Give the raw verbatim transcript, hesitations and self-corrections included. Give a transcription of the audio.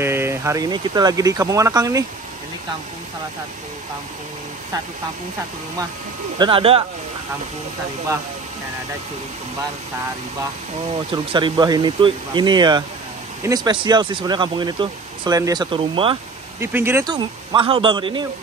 Hari ini kita lagi di kampung mana, Kang, ini? Ini kampung salah satu kampung, satu kampung satu rumah. Dan ada Kampung Saribah dan ada Curug Kembar Saribah. Oh, Curug Saribah ini tuh Saribah. Ini ya. Ini spesial sih sebenarnya kampung ini tuh. Selain dia satu rumah, di pinggirnya tuh mahal banget. Ini.